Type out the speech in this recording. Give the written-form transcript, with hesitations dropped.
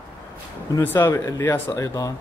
ونساوي اللياسة أيضا.